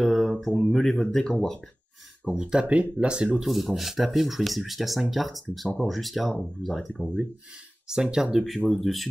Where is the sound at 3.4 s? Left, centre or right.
Centre.